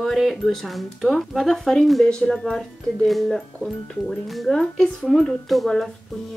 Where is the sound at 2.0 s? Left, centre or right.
Centre.